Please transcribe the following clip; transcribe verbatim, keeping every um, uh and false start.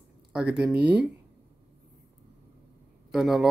H D M I, analógico.